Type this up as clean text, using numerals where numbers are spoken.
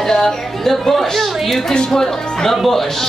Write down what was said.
The bush. You can put the bush.